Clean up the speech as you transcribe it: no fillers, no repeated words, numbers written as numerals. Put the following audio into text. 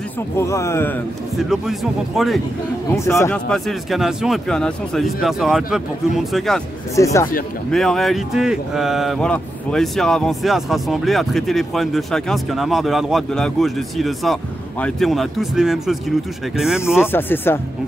C'est de l'opposition contrôlée. Donc ça va bien se passer jusqu'à Nation, et puis à Nation, ça dispersera le peuple pour que tout le monde se casse. C'est ça. Mais en réalité, voilà, faut réussir à avancer, à se rassembler, à traiter les problèmes de chacun, parce qu'il y en a marre de la droite, de la gauche, de ci, de ça. En réalité, on a tous les mêmes choses qui nous touchent avec les mêmes lois. C'est ça, c'est ça. Donc